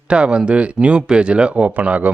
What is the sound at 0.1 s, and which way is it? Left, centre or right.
Speech, right.